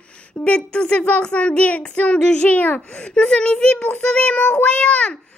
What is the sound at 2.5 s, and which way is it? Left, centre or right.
Child singing, left.